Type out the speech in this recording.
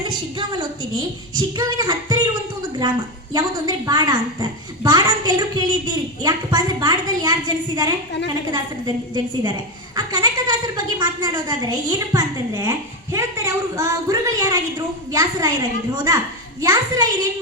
ಶಿಗ್ಗಾಂವಲ್ಲಿ ಓದ್ತೀನಿ. ಶಿಗ್ಗಾವಿನ ಹತ್ತಿರ ಇರುವಂತ ಒಂದು ಗ್ರಾಮ ಯಾವುದು ಅಂದ್ರೆ ಬಾಡ ಅಂತ. ಬಾಡ ಅಂತ ಎಲ್ಲರೂ ಕೇಳಿದ್ದೀರಿ. ಯಾಕಪ್ಪ ಅಂದ್ರೆ ಬಾಡದಲ್ಲಿ ಯಾರು ಜನಿಸಿದ್ದಾರೆ? ಕನಕದಾಸರು ಜನಿಸಿದ್ದಾರೆ. ಆ ಕನಕದಾಸರ ಬಗ್ಗೆ ಮಾತನಾಡೋದಾದ್ರೆ ಏನಪ್ಪಾ ಅಂತಂದ್ರೆ ಹೇಳ್ತಾರೆ, ಅವರು ಗುರುಗಳು ಯಾರಾಗಿದ್ರು? ವ್ಯಾಸರಾಯರಾಗಿದ್ರು, ಹೌದಾ? ವ್ಯಾಸರಾಯರು ಏನ್